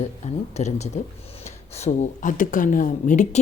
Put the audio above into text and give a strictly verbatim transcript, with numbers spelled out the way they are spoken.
అని தெரிஞ்சது. ஸோ அதுக்கான மெடிக்கே.